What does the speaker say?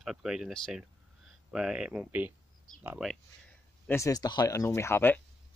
Upgrading this soon, where it won't be that way. This is the height I normally have it.